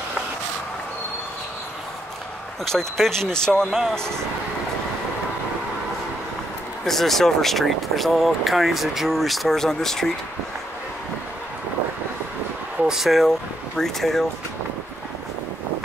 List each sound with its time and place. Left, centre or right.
2.6 s speech: centre
6.9 s speech: centre
12.8 s speech: centre